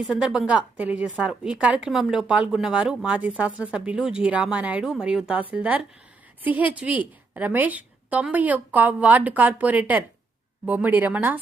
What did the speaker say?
ఈ సందర్భంగా తెలియజేశారు. ఈ కార్యక్రమంలో పాల్గొన్నవారు మాజీ శాసనసభ్యులు జి రామానాయుడు మరియు తహసీల్దార్ CHV Ramesh, 90 ward corporator Bommidi Ramana,